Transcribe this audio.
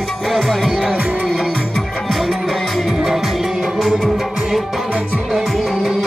తండ్రైన దేవుడు ఏర్పరచినది.